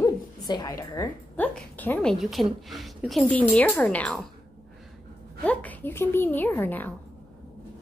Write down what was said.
Say hi to her. Look, Caramie, you can be near her now. Look, you can be near her now.